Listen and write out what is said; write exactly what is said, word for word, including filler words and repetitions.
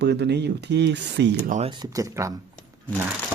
ปืนตัวนี้อยู่ที่ สี่ร้อยสิบเจ็ด กรัมนะ